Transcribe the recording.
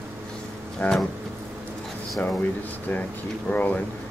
So we just keep rolling.